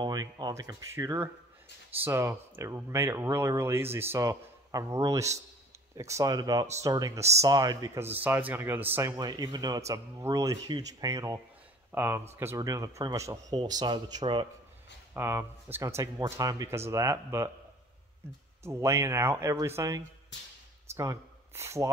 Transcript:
On the computer, so it made it really, really easy. So I'm really excited about starting the side, because the side's going to go the same way, even though it's a really huge panel, because we're doing pretty much the whole side of the truck. It's going to take more time because of that, but laying out everything, it's going to fly.